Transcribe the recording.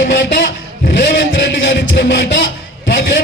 మాట, రేవంత్ రెడ్డి గారు ఇచ్చిన మాట 10.